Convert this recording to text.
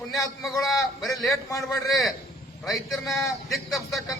ಪುಣ್ಯಾತ್ಮಗಳ ಬರೀ ಲೇಟ್ ಮಾಡಬೇಡ್ರಿ. ರೈತರನ್ನ ದಿಕ್ ತಪ್ಸಕ್ಕಂತ.